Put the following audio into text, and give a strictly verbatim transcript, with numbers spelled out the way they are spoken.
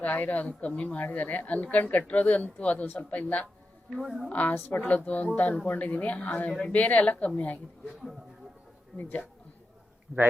ರಾಯರು ಅದು ಕಮ್ಮಿ ಮಾಡಿದ್ದಾರೆ ಅನ್ಕೊಂಡು ಕಟ್ಟಿರೋದು ಅಂತೂ ಅದು ಸ್ವಲ್ಪ ಇನ್ನು ಹಾಸ್ಪಿಟ್ಲದ್ದು ಅಂತ ಅಂದ್ಕೊಂಡಿದ್ದೀನಿ. ಬೇರೆ ಎಲ್ಲ ಕಮ್ಮಿ ಆಗಿದೆ ನಿಜ.